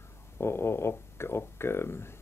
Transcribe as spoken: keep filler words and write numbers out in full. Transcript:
Och, och, och, och.